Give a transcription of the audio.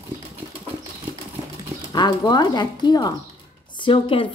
Agora aqui, ó, se eu quero